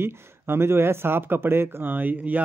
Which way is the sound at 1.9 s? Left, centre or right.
Right.